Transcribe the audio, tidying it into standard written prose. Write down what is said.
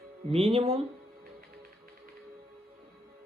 Мінімум.